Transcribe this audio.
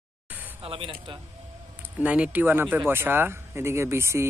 আলামিন একটা। 981 আপে বসা, এদিকে বিসি।